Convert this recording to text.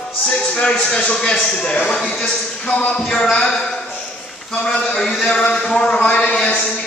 Six very special guests today. I want you just to come up here now. Come round. Are you there around the corner hiding? Yes, in you.